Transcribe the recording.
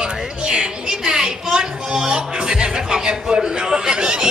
เนี่ย มีแต่ไอโฟน 6 อันนั้นมันของแอปเปิลเนาะ อันนี้